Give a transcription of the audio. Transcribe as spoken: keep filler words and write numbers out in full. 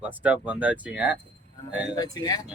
Bus stop வந்தாச்சுங்க. வந்தாச்சுங்க.